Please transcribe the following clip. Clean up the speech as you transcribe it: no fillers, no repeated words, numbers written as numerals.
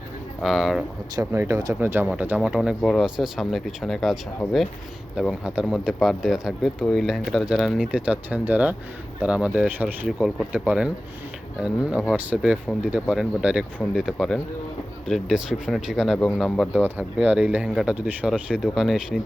আর হচ্ছে আপনার এটা হচ্ছে আপনার জামাটা অনেক বড় আছে, সামনে পিছনে কাজ হবে এবং হাতার মধ্যে পাড় দেওয়া থাকবে। তো এই লেহেঙ্গাটা যারা নিতে চাচ্ছেন তারা আমাদের সরাসরি কল করতে পারেন, হোয়াটসঅ্যাপে ফোন দিতে পারেন বা ডাইরেক্ট ফোন দিতে পারেন। ডেসক্রিপশনে ঠিকানা এবং নাম্বার দেওয়া থাকবে। আর এই লেহেঙ্গাটা যদি সরাসরি দোকানে এসে নিতে